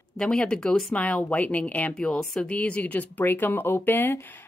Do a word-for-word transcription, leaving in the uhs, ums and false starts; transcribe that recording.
Then we had the Go Smile whitening ampules. So these, you just break them open.